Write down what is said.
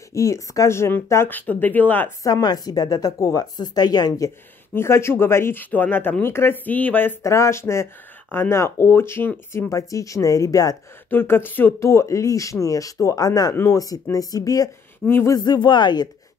И, скажем так, что довела сама себя до такого состояния. Не хочу говорить, что она там некрасивая, страшная. Она очень симпатичная, ребят. Только все то лишнее, что она носит на себе, не вызывает.